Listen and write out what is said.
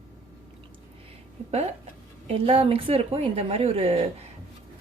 இப்போ எல்லா மிக்சருக்கும் இந்த மாதிரி ஒரு